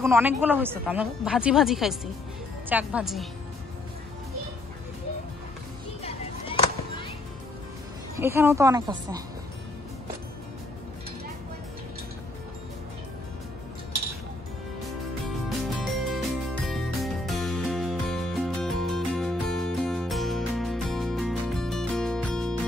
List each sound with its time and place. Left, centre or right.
0.0 s speech: centre
6.0 s a sound: centre
8.2 s a woman's voice: centre
15.8 s music: centre